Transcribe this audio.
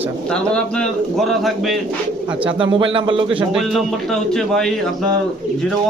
তারপর আপনার গড়া থাকবে। আচ্ছা, আপনার mobile number, location? Mobile নাম্বারটা হচ্ছে ভাই আপনার 0।